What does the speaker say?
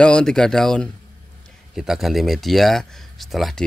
Daun, 3 daun. Kita ganti media. Setelah